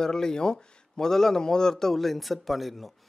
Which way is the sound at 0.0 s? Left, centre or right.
Centre.